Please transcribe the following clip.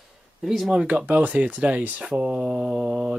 The reason why we've got both here today is for